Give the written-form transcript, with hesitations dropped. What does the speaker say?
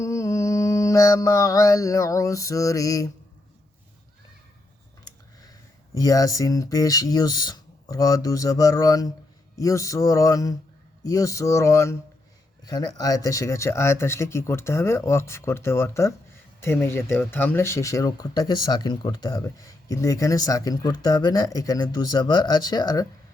মাআল উসরি। ইয়াসিন পেশ ইউস, র দু জবর রন, ইউসরন, ইউসরন। এখানে আয়াত এসে গেছে। আয়াত আসলে কি করতে হবে? ওয়াকফ করতে হবে, অর্থাৎ থেমে যেতে হবে। থামলে শেষের অক্ষরটাকে সাকিন করতে হবে, কিন্তু এখানে সাকিন করতে হবে না। এখানে দু জাবার আছে আর।